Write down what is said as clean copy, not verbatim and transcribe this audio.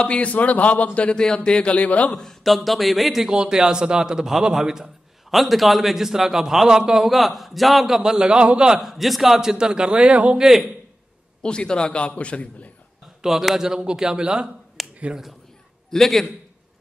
स्मरण भावम त्यजते अंते कलेवरम तम तम एवैति कौन्तेय सदा तद भाव भाविता। अंत काल में जिस तरह का भाव आपका होगा, जहां आपका मन लगा होगा, जिसका आप चिंतन कर रहे होंगे, उसी तरह का आपको शरीर मिलेगा। तो अगला जन्म को क्या मिला? हिरण का मिला। लेकिन